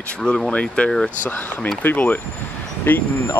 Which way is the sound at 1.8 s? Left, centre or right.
Left.